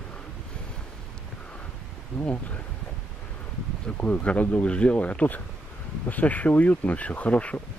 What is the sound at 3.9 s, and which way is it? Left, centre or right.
Speech, left.